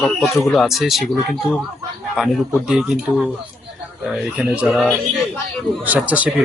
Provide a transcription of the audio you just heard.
আসবাবপত্রগুলো আছে সেগুলো কিন্তু পানির উপর দিয়ে কিন্তু এখানে যারা স্বেচ্ছাসেবী।